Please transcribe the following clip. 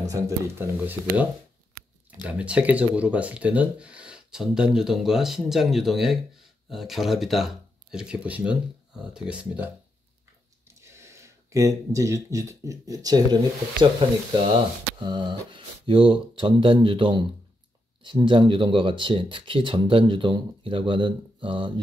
양상들이 있다는 것이고요. 그 다음에 체계적으로 봤을 때는 전단 유동과 신장 유동의 결합이다. 이렇게 보시면 되겠습니다. 그게 이제 유체 흐름이 복잡하니까 요 전단 유동, 신장 유동과 같이 특히 전단 유동이라고 하는